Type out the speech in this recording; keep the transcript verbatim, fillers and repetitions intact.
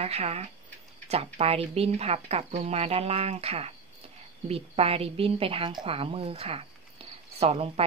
นะคะ จับปลายริบบิ้นพับกลับลงมาด้านล่างค่ะ บิดปลายริบบิ้นไปทางขวามือค่ะ สอดลงไป